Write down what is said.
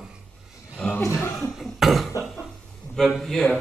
But yeah,